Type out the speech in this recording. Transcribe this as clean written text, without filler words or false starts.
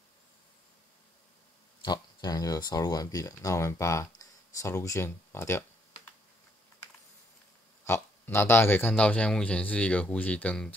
好，这样就烧录完毕了。那我们把烧录线拔掉。好，那大家可以看到，现在目前是一个呼吸灯。